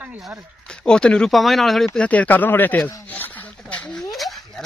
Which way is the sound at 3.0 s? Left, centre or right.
Left.